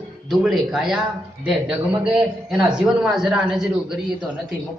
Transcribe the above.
દુબળી કાયા, દેહ ડગમગે. એના જીવનમાં જરા નજરું કરીએ તો નથી.